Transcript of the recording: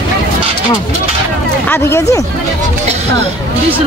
आधी केजी।